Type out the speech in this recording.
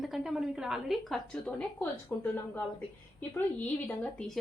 ఎందుకంటే మనం ఇక్కడ ఆల్రెడీ ఖర్చుతోనే కోల్చుకుంటున్నాం కాబట్టి. ఇప్పుడు ఈ విధంగా తీసే.